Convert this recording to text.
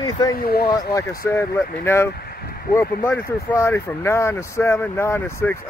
Anything you want, like I said, let me know. We're open Monday through Friday from 9 to 7, 9 to 6.